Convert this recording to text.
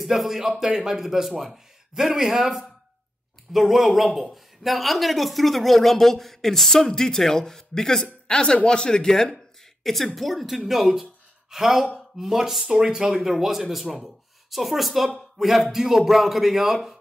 Definitely up there. It might be the best one. Then we have the Royal Rumble. Now, I'm going to go through the Royal Rumble in some detail because as I watched it again, it's important to note how much storytelling there was in this Rumble. So first up, we have D'Lo Brown coming out.